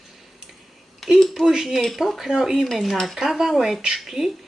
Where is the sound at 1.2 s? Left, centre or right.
Centre.